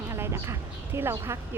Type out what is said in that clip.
อะไรนะคะ ที่เราพักอยู่